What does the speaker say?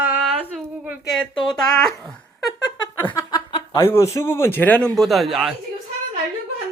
수국을 깨또다. 아이고 수국은 재라는 보다 지금 살아나려고.